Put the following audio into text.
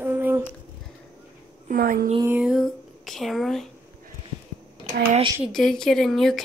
Filming my new camera. I actually did get a new